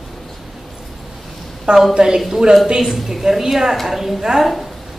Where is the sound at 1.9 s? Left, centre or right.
Centre.